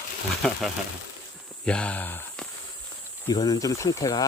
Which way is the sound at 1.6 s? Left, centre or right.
Centre.